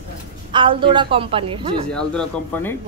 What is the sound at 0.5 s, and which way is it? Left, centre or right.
A woman's voice, centre.